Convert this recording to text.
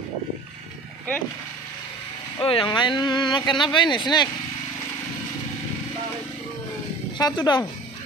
Oke. Oh, yang lain makan apa ini? Snack. Satu dong.